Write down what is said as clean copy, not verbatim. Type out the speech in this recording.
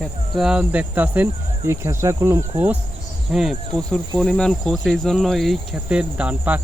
ক্ষেতটা দেখতাছেন, এই ক্ষেতটা কোনো খোঁজ, হ্যাঁ প্রচুর পরিমাণ খোঁজ, এই জন্য এই ক্ষেতের ধান।